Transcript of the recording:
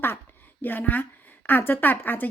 ตัด เดี๋ยวนะ อาจจะตัดอาจจะ